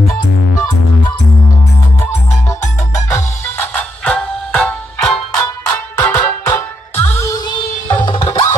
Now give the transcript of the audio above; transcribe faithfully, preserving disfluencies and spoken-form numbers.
(no speech)